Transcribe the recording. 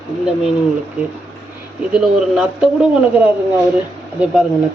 இந்த மீனுங்களுக்கு. இதில் ஒரு நத்தை கூட வளர்க்குறாருங்க அவர். அதை பாருங்கள்.